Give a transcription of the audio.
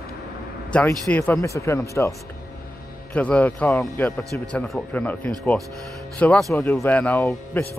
Dicey. If I miss a train, I'm stuffed, because I can't get back to the 10 o'clock train out of King's Cross. So that's what I do there now. Miss.